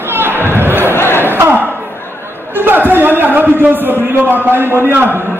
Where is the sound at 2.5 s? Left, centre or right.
Right.